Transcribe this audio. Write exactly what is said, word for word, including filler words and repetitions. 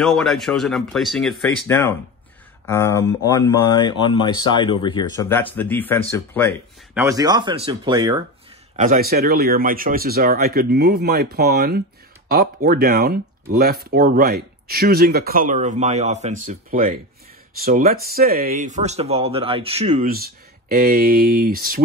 Know what I've chosen? I'm placing it face down um, on my, on my side over here. So that's the defensive play. Now, as the offensive player, as I said earlier, my choices are I could move my pawn up or down, left or right, choosing the color of my offensive play. So let's say, first of all, that I choose a sweep.